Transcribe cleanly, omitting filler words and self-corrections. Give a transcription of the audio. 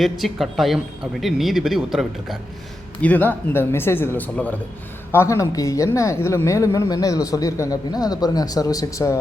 தேர்ச்சி கட்டாயம் அப்படின்ட்டு நீதிபதி உத்தரவிட்டிருக்கார். இதுதான் இந்த மெசேஜ் இதில் சொல்ல வருது. ஆக நமக்கு என்ன இதில் மேலும் மேலும் என்ன இதில் சொல்லியிருக்காங்க அப்படின்னா, அதை பாருங்கள், சர்வ சிக்ஷா.